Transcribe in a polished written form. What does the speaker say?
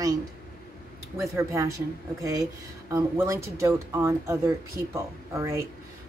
With her passion, okay? Willing to dote on other people, all right?